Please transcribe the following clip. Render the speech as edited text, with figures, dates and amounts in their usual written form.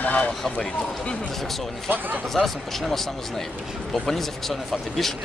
Вимагала хабарі, тобто зафіксовані факти. Тобто зараз ми почнемо саме з неї, бо по ній зафіксовані факти. Більше.